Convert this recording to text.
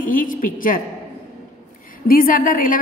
Each picture. These are the relevant.